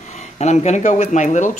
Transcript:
And I'm going to go with my little